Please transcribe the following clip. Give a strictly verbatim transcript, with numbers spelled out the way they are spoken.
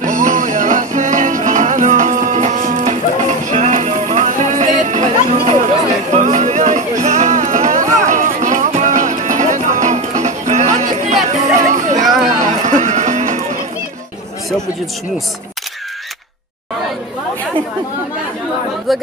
Все будет шмус.